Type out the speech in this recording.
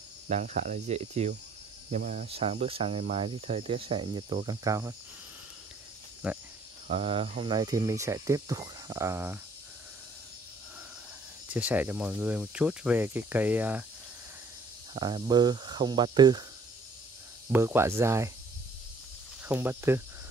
Đang khá là dễ chịu, nhưng mà bước sang ngày mai thì thời tiết sẽ nhiệt độ càng cao hơn. Đấy. Hôm nay thì mình sẽ tiếp tục chia sẻ cho mọi người một chút về cái cây bơ 034, bơ quả dài 034.